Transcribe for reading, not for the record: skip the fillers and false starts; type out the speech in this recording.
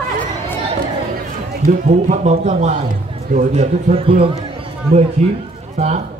Đức Phú phát bóng ra ngoài, đổi điểm cho Xuân Phương 19-8.